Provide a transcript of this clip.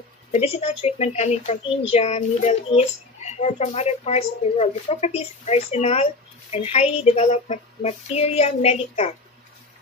Medicinal treatment coming from India, Middle East, or from other parts of the world. Hippocrates' arsenal and highly developed materia medica.